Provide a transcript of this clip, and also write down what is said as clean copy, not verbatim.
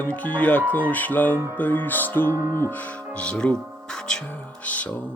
Jakąś lampę i stół, zróbcie sobie.